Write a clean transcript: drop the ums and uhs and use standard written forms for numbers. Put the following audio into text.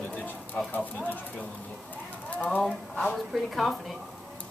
How confident did you feel in the I was pretty confident.